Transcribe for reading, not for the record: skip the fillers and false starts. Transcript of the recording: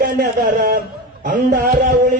ನೆದರ ಅಂದಾರ ಉಳಿ.